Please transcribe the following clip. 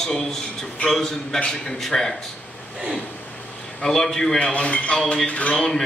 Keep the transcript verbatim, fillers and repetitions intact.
To frozen Mexican tracks. I loved you, Alan, howling at your own.